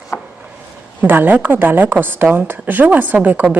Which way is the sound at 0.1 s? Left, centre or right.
Left.